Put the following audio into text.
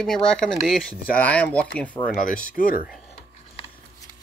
Give me recommendations. I am looking for another scooter.